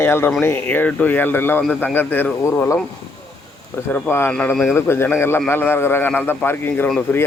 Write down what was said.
7:30 மணி, 7 to 7:30 வந்து தங்கத்தேர் ஊர்வலம் சிறப்பாக நடந்துங்குது. கொஞ்சம் ஜனங்கள்லாம் மேலே தான் இருக்கிறாங்க. அதனால தான் பார்க்கிங் கிரவுண்டு ஃப்ரீயாக.